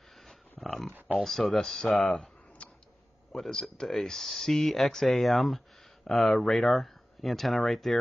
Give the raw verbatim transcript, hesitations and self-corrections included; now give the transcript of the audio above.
Um, also this, uh, what is it, a C X A M uh, radar antenna right there.